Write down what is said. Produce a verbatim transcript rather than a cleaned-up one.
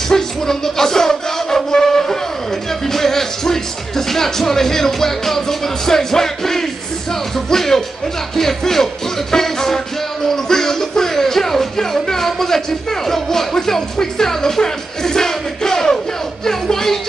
Streets with a look I sold out I would. And everywhere has streets. Just not trying to hit a whack rhymes over the same whack beats. These times are real, and I can't feel. Put the bullshit down on the real, the real. Yo, yo, now I'ma let you know. Know what? With those weak style of rap, it's time to go. Yo, yo, why you